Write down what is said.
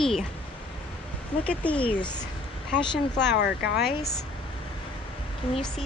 Look at these passionflower, guys. Can you see